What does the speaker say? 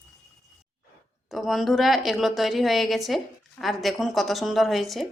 তো বন্ধুরা, এগুলো তৈরি হয়ে গেছে, আর দেখুন কত সুন্দর হয়েছে।